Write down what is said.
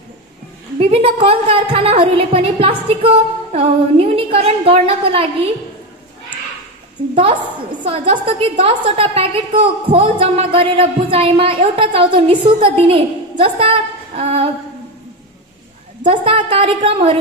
विभिन्न कल कारखानाहरूले पनि प्लास्टिकको न्यूनीकरण गर्नको लागि जस्तो कि 10वटा प्याकेटको खोल जम्मा गरेर बुझाइमा एउटा चाउचाउ निशुल्क दिने जस्ता कार्यक्रमहरू।